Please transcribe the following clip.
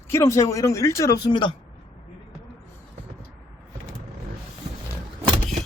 기름 새고 이런 거 일절 없습니다.